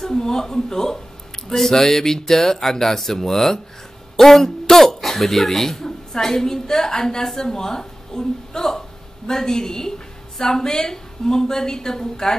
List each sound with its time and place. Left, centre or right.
0.0 s a woman's voice: centre